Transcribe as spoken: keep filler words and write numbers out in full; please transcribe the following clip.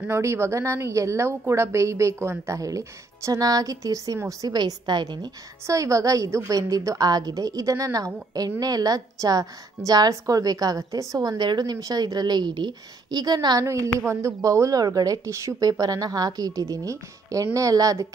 ನೋಡಿ, ಇವಾಗ ನಾನು ಎಲ್ಲವೂ ಕೂಡ ಬೇಯಬೇಕು ಅಂತ ಹೇಳಿ ಚೆನ್ನಾಗಿ ತಿರ್ಸಿ ಮುರ್ಸಿ ಬೇಯಿಸ್ತಾ ಇದ್ದೀನಿ. ಸೊ ಇವಾಗ ಇದು ಬೆಂದಿದ್ದು ಆಗಿದೆ. ಇದನ್ನು ನಾವು ಎಣ್ಣೆ ಎಲ್ಲ ಜಾ ಜಾಳಿಸ್ಕೊಳ್ಬೇಕಾಗತ್ತೆ. ಸೊ ಒಂದೆರಡು ನಿಮಿಷ ಇದರಲ್ಲೇ ಇಡಿ. ಈಗ ನಾನು ಇಲ್ಲಿ ಒಂದು ಬೌಲ್ ಒಳಗಡೆ ಟಿಶ್ಯೂ ಪೇಪರನ್ನು ಹಾಕಿ ಇಟ್ಟಿದ್ದೀನಿ. ಎಣ್ಣೆ ಎಲ್ಲ ಅದಕ್ಕೆ.